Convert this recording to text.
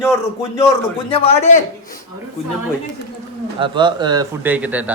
കുഞ്ഞോർന്നു കുഞ്ഞ വാടേ, കുഞ്ഞ പോയി. അപ്പൊ ഫുഡ് കഴിക്കട്ടെ.